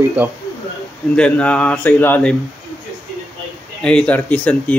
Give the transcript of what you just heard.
Ito. And then sa ilalim ay 30 cm.